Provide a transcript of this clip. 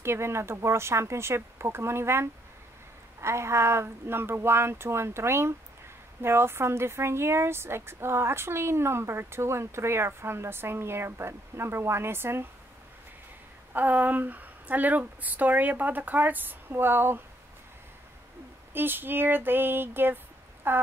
Given at the World Championship Pokemon event. I have number 1, 2, and 3. They're all from different years. Like, actually, number 2 and 3 are from the same year, but number 1 isn't. A little story about the cards. Well, each year they give